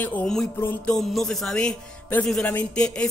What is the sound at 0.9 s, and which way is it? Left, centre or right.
Speech, centre.